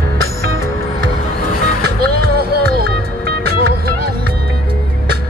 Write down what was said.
Oh.